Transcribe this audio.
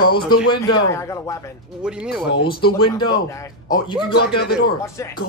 Close the window. Hey, I got a weapon. What do you mean a weapon? Close the window. Oh, you can go out the other door. Go